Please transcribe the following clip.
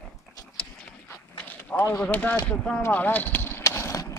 Algus on täpselt sama, läks.